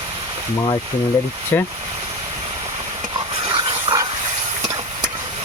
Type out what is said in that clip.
মা একটু নেড়ে দিচ্ছে।